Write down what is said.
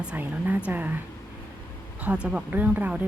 ใส่แล้วน่าจะ พอจะบอกเรื่องราวได้